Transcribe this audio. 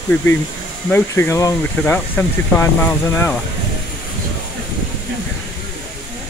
We've been motoring along at about 75 miles an hour.